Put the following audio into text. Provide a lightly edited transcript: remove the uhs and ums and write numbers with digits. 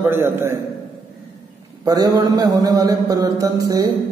बढ़ जाता है। पर्यावरण में होने वाले परिवर्तन से।